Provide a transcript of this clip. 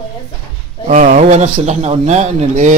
هو نفس اللي إحنا قلناه ان الايه.